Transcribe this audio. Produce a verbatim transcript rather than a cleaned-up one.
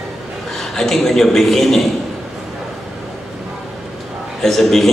I think when you're beginning, as a beginner,